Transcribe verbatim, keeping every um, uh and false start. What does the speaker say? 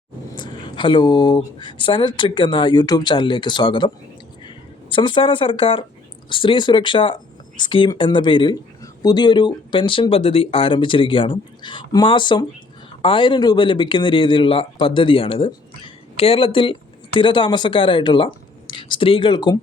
Hello, Sanal trick എന്ന YouTube ചാനലിലേക്ക് സ്വാഗതം. സംസ്ഥാന സർക്കാർ സ്ത്രീ സുരക്ഷാ സ്കീം എന്ന പേരിൽ പുതിയൊരു പെൻഷൻ പദ്ധതി ആരംഭിച്ചിരിക്കുകയാണ്. മാസം ആയിരം രൂപ ലഭിക്കുന്ന രീതിയിലുള്ള പദ്ധതിയാണിത്. കേരളത്തിൽ സ്ഥിരതാമസക്കാരായിട്ടുള്ള സ്ത്രീകൾക്കും.